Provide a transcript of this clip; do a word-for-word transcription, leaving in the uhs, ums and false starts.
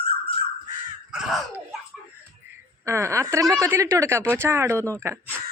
ആ, അത്രയും പൊക്കത്തിൽ ഇട്ട് കൊടുക്കാം. അപ്പോൾ ചാടുമോ നോക്കാം.